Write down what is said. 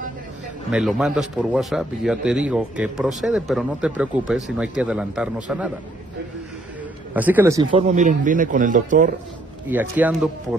Me lo mandas por WhatsApp y ya te digo que procede, pero no te preocupes si no hay que adelantarnos a nada. Así que les informo, miren, vine con el doctor y aquí ando por